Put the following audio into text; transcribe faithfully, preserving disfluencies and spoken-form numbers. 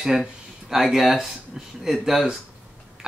I guess. It does.